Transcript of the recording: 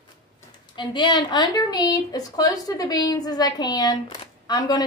And then underneath, as close to the beans as I can, I'm going to